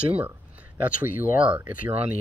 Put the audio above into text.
That's what you are if you're on the